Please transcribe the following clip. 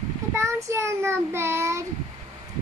I found you in the bed.